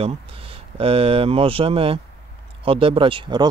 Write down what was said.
Możemy odebrać.